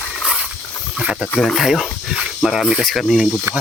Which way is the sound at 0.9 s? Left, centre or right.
Centre.